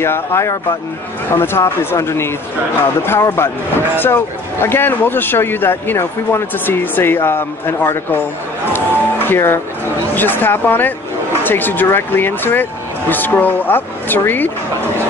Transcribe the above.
IR button on the top is underneath the power button. So again, we'll just show you that, you know, if we wanted to see, say, an article here, just tap on it, it takes you directly into it. You scroll up to read.